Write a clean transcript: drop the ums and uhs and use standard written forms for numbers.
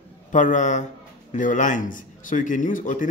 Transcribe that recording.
Parallel lines. So you can use alternate.